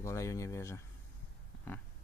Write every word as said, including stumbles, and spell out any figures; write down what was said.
Oleju nie wierzę.